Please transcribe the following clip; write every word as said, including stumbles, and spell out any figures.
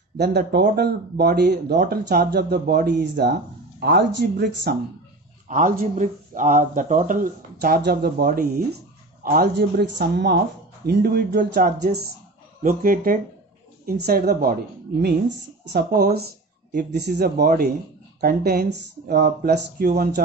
Then the total body, total charge of the body is the algebraic sum. Algebraic, uh, the total charge of the body is algebraic sum of individual charges located inside the body. Means suppose if this is a body contains uh, plus Q one charge.